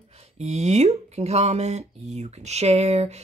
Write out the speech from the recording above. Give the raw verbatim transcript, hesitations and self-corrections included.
You can comment, you can share.